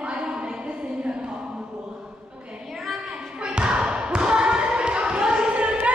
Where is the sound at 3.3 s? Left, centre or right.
Right.